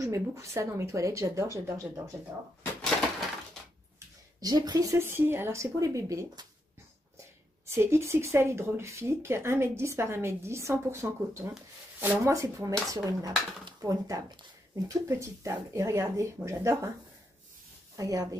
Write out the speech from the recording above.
Je mets beaucoup ça dans mes toilettes, j'adore, j'adore, j'adore, j'adore. J'ai pris ceci, alors c'est pour les bébés. C'est XXL hydrophilique, 1,10 m par 1,10 m, 100% coton. Alors moi, c'est pour mettre sur une nappe, pour une table, une toute petite table. Et regardez, moi j'adore, hein. Regardez.